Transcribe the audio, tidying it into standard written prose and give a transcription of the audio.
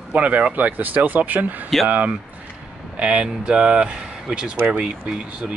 One of our, like the stealth option. Yep. And which is where we sort of